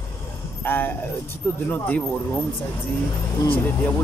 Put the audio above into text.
Thi ṱoḓi no ḓivha uri ho musadzi tshelede yawe.